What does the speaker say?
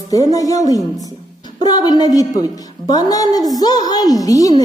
Росте на ялинці. Правильна відповідь. Банани взагалі не